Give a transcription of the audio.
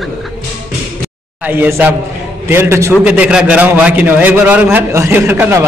ये सब तेल तो छू के देख रहा गर्म हुआ कि नहीं। एक बार और एक बार और एक बार करना।